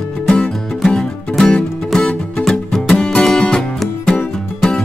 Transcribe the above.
(no speech)